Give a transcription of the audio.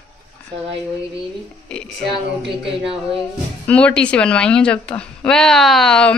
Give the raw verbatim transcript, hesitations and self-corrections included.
सगाई होई रही क्या अंगूठी ते ना होएगी। मोटी सी बनवाई है जब तो। वाह।